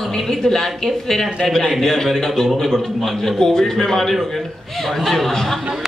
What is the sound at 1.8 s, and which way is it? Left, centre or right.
A woman's voice, centre.